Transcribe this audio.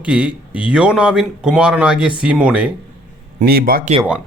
யோனாவின் குமாரனாகிய சீமோனே, நீ பாக்கியவான்.